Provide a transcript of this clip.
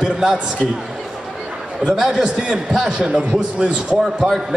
Biernacki. The majesty and passion of Husli's four-part